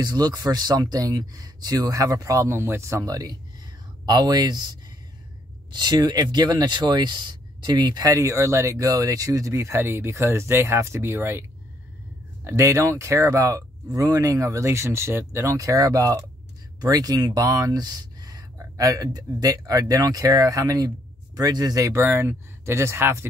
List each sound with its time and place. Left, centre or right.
0.0 s speech: right
4.1 s speech: right
8.1 s speech: right
12.4 s speech: right
15.5 s speech: right